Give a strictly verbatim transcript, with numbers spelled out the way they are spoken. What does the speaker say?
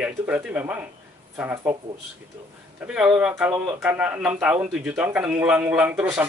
Ya itu berarti memang sangat fokus gitu. Tapi kalau kalau karena enam tahun, tujuh tahun kan ngulang-ngulang terus.